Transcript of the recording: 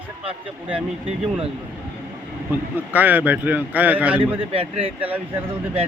पार्कच्या पुढे आम्ही इथे घेऊन आलो. पण काय आहे बॅटरी, काय आहे गाडीमध्ये? गाडीमध्ये बॅटरी आहे, त्याला विचारत होते.